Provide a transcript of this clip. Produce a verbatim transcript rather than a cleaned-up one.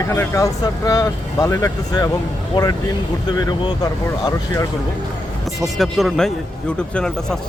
এখানের কালচারটা ভালোই লাগতেছে এবং পরের দিন ঘুরতে বেরোবো, তারপর আরও শেয়ার করব। সাবস্ক্রাইব করেন নাই, ইউটিউব চ্যানেলটা।